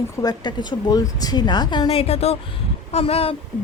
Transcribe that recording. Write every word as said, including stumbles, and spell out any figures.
খুব একটা কিছু বলছি না, কেননা এটা তো আমরা।